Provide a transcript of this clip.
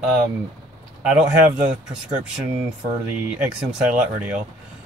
I don't have the prescription for the XM satellite radio.